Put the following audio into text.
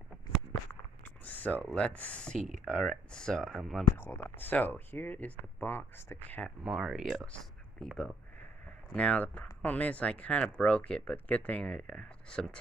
So let's see. Alright, so let me hold on. So here is the box, the Cat Mario amiibo. Now the problem is I kind of broke it, but good thing I some